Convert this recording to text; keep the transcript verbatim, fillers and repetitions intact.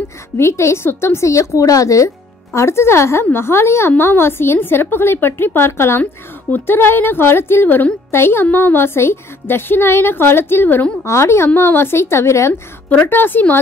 வீட்டை சுத்தம் செய்யக்கூடாது. அடுத்ததாக மகாலய அமாவாசையின் சிறப்புகளை பற்றி பார்க்கலாம். உத்தராயண காலத்தில் வரும் தை அமாவாசை, தட்சிணாயன காலத்தில் வரும் ஆடி அமாவாசை தவிர புரட்டாசி மாத